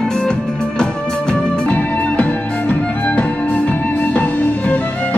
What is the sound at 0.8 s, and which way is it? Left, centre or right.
Music, centre.